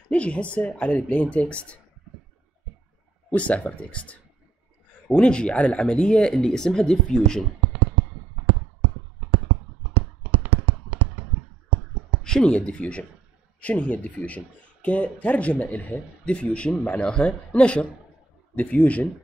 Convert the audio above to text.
نجي هسه على ال plain text وال cipher text، ونجي على العملية اللي اسمها diffusion. شنو هي ال diffusion؟ شنو هي ال diffusion؟ كترجمه لها diffusion معناها نشر. Diffusion.